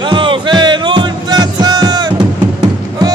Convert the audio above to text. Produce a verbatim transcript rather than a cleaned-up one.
Rauchen Unterzahn!